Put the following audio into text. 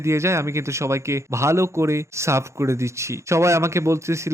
দিয়ে যায়। আমি কিন্তু সবাইকে ভালো করে সার্ভ করে দিচ্ছি। সবাই আমাকে বলতেছিল।